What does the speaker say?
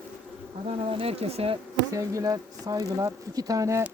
Adana'dan herkese sevgiler, saygılar. İki tane.